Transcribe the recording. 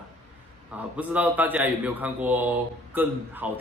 啊，不知道大家有没有看过更好。